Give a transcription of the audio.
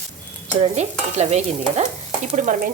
చూడండి, ఇట్లా వేగింది కదా. ఇప్పుడు మనం ఏం